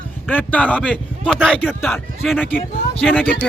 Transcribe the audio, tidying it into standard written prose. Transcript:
গ্রেপ্তার হবে। কোথায় গ্রেপ্তার? সে নাকি।